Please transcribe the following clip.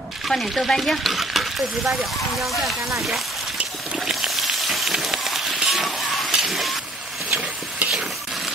放点豆瓣酱、桂皮、八角、葱姜蒜、干辣椒。